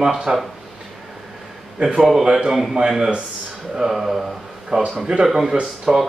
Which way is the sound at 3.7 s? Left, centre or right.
Centre.